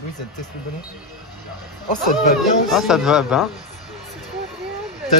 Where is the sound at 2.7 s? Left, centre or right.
Centre.